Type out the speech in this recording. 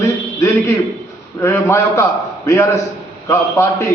దీనికి మా యొక్క బీఆర్ఎస్ పార్టీ.